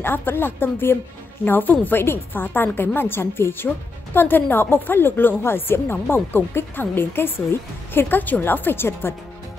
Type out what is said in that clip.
Áp vẫn lạc tâm viêm, nó vùng vẫy định phá tan cái màn chắn phía trước. Toàn thân nó bộc phát lực lượng hỏa diễm nóng bỏng công kích thẳng đến kết giới, khiến các trưởng lão phải chật vật.